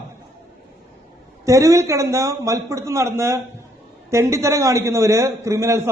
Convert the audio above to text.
തെരുവിൽ കിടന്ന് മൽപ്പിടുത്തം നടന്ന് തെണ്ടിത്തരം കാണിക്കുന്നവര് ക്രിമിനൽസ്.